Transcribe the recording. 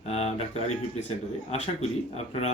Doctor Arif heap সেন্টারে। আশা করি আপনারা।